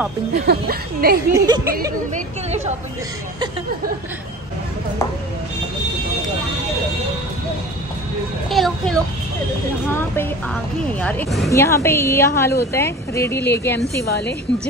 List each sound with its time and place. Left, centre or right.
0.3 s speech: right
1.3 s speech: centre
2.1 s a woman's voice: right
8.5 s a woman's voice: centre
13.7 s a woman's voice: left